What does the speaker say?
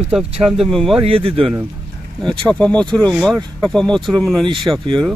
Kendimin var 7 dönüm. Çapa motorum var. Çapa motorumla iş yapıyorum.